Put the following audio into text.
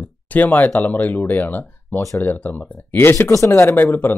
കൃത്യമായ തലമുറയിലൂടെയാണ് മോശയുടെ ചരിത്രം പറയുന്നത്. യേശുക്രിസ്തുവിന്റെ കാര്യം ബൈബിളിൽ പറയുന്നത്.